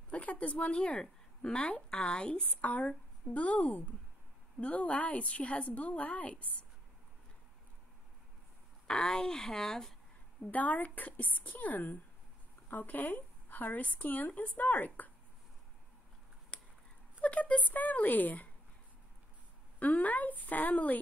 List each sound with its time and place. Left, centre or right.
0.1 s a woman's voice: left
2.6 s speech: left
8.8 s speech: centre
10.5 s speech: left
17.2 s speech: left
19.8 s speech: left